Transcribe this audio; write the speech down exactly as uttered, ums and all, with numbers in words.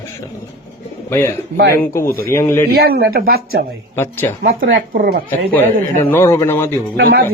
ভাইয়া, ইয়াং কবুতর, young lady. Young না, এটা বাচ্চা ভাই। বাচ্চা। মাত্র এক পরের বাচ্চা। এক পরে। এটা নর হবে না মাদি হবে? এটা মাদি।